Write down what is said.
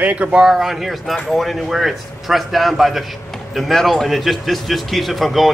Anchor bar on here. It's not going anywhere. It's pressed down by the metal, and this just keeps it from going.